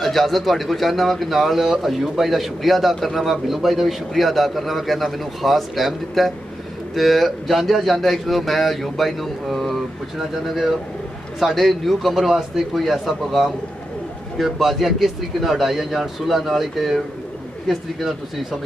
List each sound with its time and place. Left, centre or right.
0.0 s a man's voice: centre